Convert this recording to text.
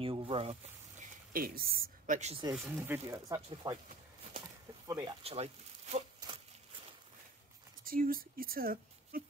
Rope is, like she says in the video, it's actually quite funny actually, but to use your toe.